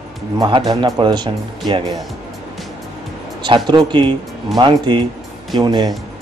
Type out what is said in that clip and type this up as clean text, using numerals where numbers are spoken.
महाधरना प्रदर्शन किया गया। छात्रों की मांग थी कि उन्हें।